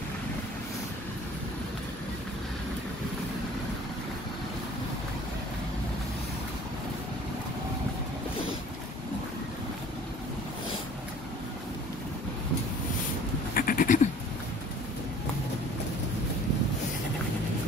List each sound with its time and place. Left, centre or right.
13.6 s goat: left